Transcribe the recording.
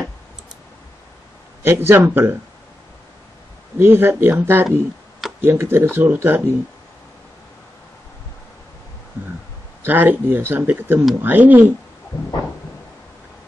Example. Lihat yang tadi, yang kita disuruh tadi. Nah, cari dia sampai ketemu. Nah, ini.